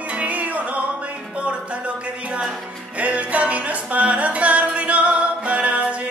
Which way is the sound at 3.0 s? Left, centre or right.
Right.